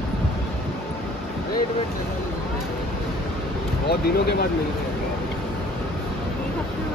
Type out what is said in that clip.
बहुत दिनों के बाद मिल रहे हैं।